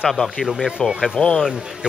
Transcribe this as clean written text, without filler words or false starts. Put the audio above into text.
צבר, כאילו מאיפה? חברון?